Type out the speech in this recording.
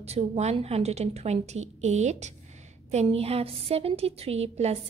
To 128. Then we have 73 plus